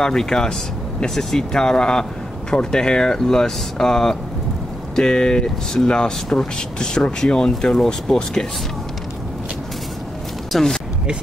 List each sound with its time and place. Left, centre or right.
0.0 s speech: centre
10.5 s speech: centre